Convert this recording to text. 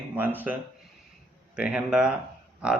माणसं. तर ह्यांना.